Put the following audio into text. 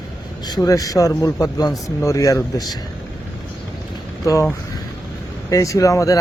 সুরেশ্বর মূলফৎগঞ্জ নড়িয়ার উদ্দেশ্যে। তো এই ছিল আমাদের।